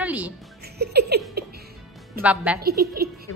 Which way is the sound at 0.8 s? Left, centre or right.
Right.